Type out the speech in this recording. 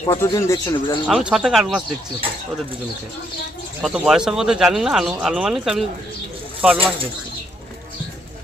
কতদিন দেখছেন বিড়াল? আমি 6 থেকে 8 মাস দেখছি ওদের দুজনকে। কত বয়স হবে ওদের জানি না, আনুমানিক আমি 6-8 মাস দেখছি।